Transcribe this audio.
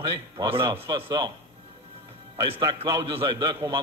Hein? Um abraço. Satisfação. Aí está Cláudio Zaidan com uma